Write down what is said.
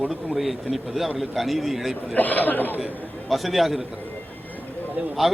ஒடுக்குமுறையை திணிப்பது, அவர்களுக்கு அநீதி இழைப்பது என்பது அவர்களுக்கு வசதியாக இருக்கிறது.